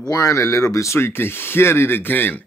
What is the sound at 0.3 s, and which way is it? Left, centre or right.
Speech, left.